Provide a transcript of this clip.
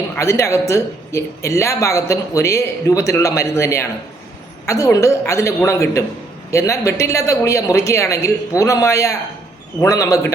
അതിൻ്റെ അകത്ത് എല്ലാ ഭാഗത്തും ഒരേ രൂപത്തിലുള്ള മരുന്ന് തന്നെയാണ്. അതുകൊണ്ട് അതിൻ്റെ ഗുണം കിട്ടും. എന്നാൽ വെട്ടില്ലാത്ത ഗുളിക മുറിക്കുകയാണെങ്കിൽ പൂർണ്ണമായ ഗുണം നമുക്ക് കിട്ടും.